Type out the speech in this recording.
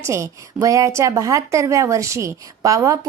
वयाच्या 72व्या वर्षी पावापूर.